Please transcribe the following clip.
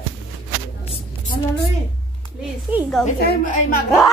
Hola, Luis. Please. Here you go. Ese hay más.